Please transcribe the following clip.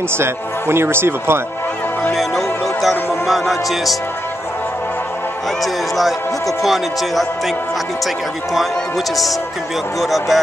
Mindset when you receive a punt? I mean, no doubt in my mind. I just like look upon it. Just I think I can take every punt, which is can be a good or bad.